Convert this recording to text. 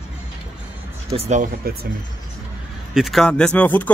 То се даваха 5 сами. И така, днес сме в фудкорт.